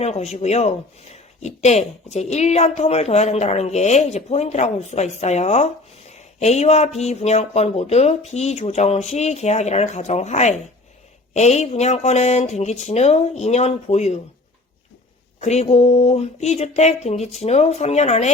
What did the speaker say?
것이고요. 이때 이제 1년 텀을 둬야 된다는 게 이제 포인트라고 볼 수가 있어요. A와 B 분양권 모두 비조정시 계약이라는 가정하에 A 분양권은 등기친 후 2년 보유, 그리고 B주택 등기친 후 3년 안에